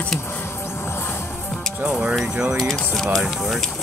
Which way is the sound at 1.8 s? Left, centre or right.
Right.